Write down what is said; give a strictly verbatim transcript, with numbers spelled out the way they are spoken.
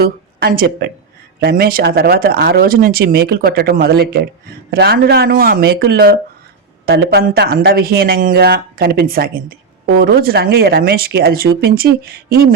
అని చెప్పాడు. రమేష్ ఆ తర్వాత ఆ రోజు నుంచి మేకులు కొట్టడం మొదలెట్టాడు. రాను రాను ఆ మేకుల్లో తలుపంతా అందవిహీనంగా కనిపించసాగింది. ఓ రోజు రంగయ్య రమేష్కి అది చూపించి, ఈ.